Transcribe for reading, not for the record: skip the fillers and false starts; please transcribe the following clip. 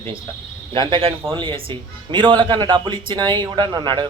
Insta. అంతేగాని ఫోన్లు చేసి మీరు వాళ్ళకన్నా డబ్బులు ఇచ్చినాయి కూడా నన్ను.